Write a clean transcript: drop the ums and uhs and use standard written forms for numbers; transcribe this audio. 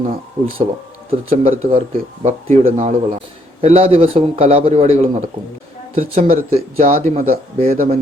ഉത്സവം തൃച്ചംബരത്തുകാർക്ക് ഭക്തിയുടെ നാളുകളാണ്. എല്ലാ ദിവസവും കലാപരിപാടികളും നടക്കും. തൃച്ചംബരത്ത് ജാതിമത ഭേദമന്യേ.